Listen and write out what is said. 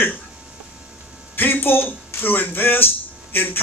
People who invest in